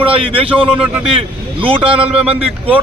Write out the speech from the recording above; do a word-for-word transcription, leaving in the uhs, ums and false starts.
కూడా ఈ దేశంలో ఉన్నటువంటి నూట నలభై మంది కోట్ల.